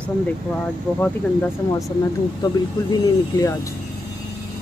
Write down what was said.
मौसम देखो, आज बहुत ही गंदा सा मौसम है, धूप तो बिल्कुल भी नहीं निकली आज।